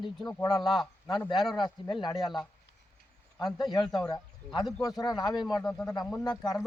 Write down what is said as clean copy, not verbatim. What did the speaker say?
ಇಂಚು ಕೊಡಲ್ಲ, ನಾನು ಬೇರೆಯವ್ರ ಆಸ್ತಿ ಮೇಲೆ ನಡೆಯಲ್ಲ ಅಂತ ಹೇಳ್ತಾವ್ರೆ. ಅದಕ್ಕೋಸ್ಕರ ನಾವೇನು ಮಾಡ್ದು ಅಂತಂದ್ರೆ ನಮ್ಮನ್ನ ಕರೆದು.